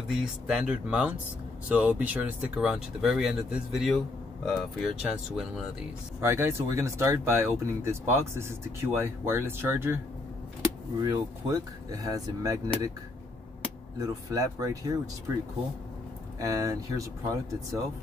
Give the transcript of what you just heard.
These standard mounts, so be sure to stick around to the very end of this video for your chance to win one of these. Alright guys, so we're gonna start by opening this box. This is the QI wireless charger. Real quick, it has a magnetic little flap right here, which is pretty cool. And here's the product itself.